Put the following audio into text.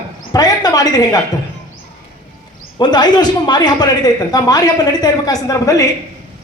ಪ್ರಯತ್ನ ಮಾಡಿದ್ರೆ ಹೆಂಗಾಗ್ತದೆ? ಒಂದು 5 ವರ್ಷಕ್ಕೊಮ್ಮೆ ಮಾರಿ ಹಬ್ಬ ನಡೀತಾ ಇತ್ತಂತ. ಮಾರಿ ಹಬ್ಬ ನಡೀತಾ ಇರ್ಬೇಕಾದ ಸಂದರ್ಭದಲ್ಲಿ.